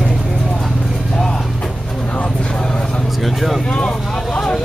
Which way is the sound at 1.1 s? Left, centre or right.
Centre.